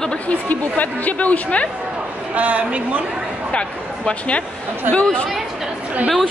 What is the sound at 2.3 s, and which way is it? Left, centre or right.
Speech, right.